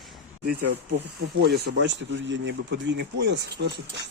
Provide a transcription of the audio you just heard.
Дивіться, по поясу, бачите, тут є ніби подвійний пояс. Перша.